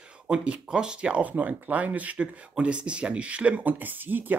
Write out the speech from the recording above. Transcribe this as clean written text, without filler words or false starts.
Und ich koste ja auch nur ein kleines Stück und es ist ja nicht schlimm und es sieht ja